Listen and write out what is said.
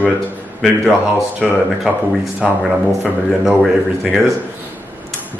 It. Maybe do a house tour in a couple weeks time when I'm more familiar, know where everything is.